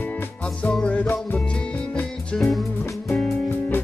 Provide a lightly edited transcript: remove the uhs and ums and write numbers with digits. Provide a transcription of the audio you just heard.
I saw it on the TV too.